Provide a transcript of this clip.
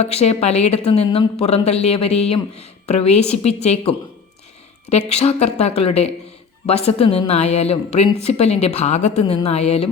പക്ഷേ പലയിടത്തു നിന്നും പുറന്തള്ളിയവരെയും പ്രവേശിപ്പിച്ചേക്കും. രക്ഷാകർത്താക്കളുടെ വശത്തു നിന്നായാലും പ്രിൻസിപ്പലിന്റെ ഭാഗത്തു നിന്നായാലും.